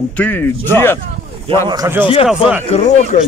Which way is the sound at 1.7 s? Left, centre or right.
Centre.